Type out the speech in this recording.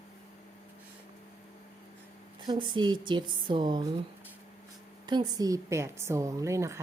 ทั้ง472ทั้ง482เลยนะคะ